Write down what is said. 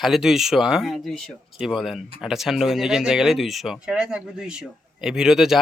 খালি 200? হ্যাঁ? হ্যাঁ, 200। কি বলেন, একটা স্যান্ডো গেঞ্জি কিনতে গেলে 200। সেটাই থাকবে 200। এই ভিডিওতে যা।